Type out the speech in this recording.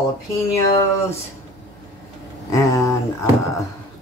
Jalapenos and